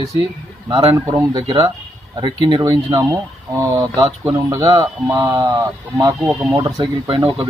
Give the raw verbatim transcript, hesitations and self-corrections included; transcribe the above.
చేసి నారాయణపురం దగ్గర రెక్కి నిర్వహించినాము. ఆ, దాచుకొని ఉండగా మా మాకు ఒక మోటార్ సైకిల్ పైన ఒక.